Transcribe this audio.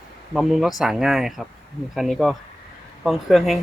บำรุงรักษาง่ายครับคันนี้ก็ ห้องเครื่องแ